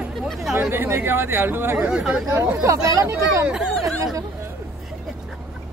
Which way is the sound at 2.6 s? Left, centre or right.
Right.